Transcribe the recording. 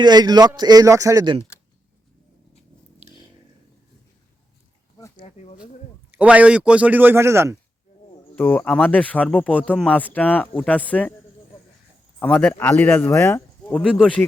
এই লক ছাড়ে দেন। ও ভাই, ওই কচুরির ওই পাশে যান। তো আমাদের সর্বপ্রথম মাছটা উঠাচ্ছে আমাদের আলিরাজ ভাইয়া, অভিজ্ঞ।